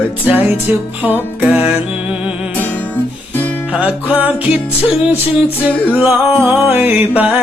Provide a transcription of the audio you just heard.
ใจจะพบกัน หากความคิดถึงฉันจะลอยไป